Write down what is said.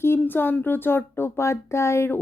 বঙ্কিমচন্দ্র চট্টোপাধ্যায়ের।